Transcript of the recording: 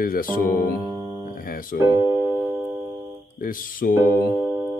This is the sole. So this sole.